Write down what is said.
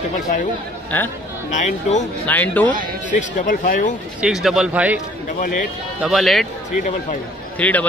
55 हैं? 92 92 655 655 88 88 355. 3.